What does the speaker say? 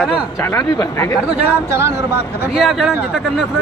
चालान भी भर देंगे। कर दो चालान, चालान और बात खत्म। करिए आप चालान जितना करना।